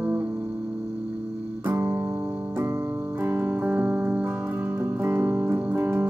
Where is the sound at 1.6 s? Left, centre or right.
Right.